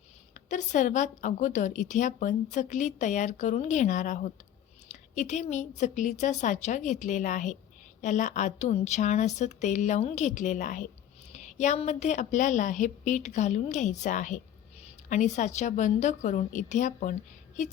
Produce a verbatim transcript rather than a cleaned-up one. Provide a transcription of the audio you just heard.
तर सर्वात अगोदर इथे आपण चकली तयार करून घेणार आहोत. इथे मी चकलीचा साचा घेतलेला आहे. याला आतून छान असं तेल लावून घेतलेलं आहे. यामध्ये आपल्याला हे पीठ घालून घ्यायचं आहे आणि साचा बंद करून इथे आपण ही.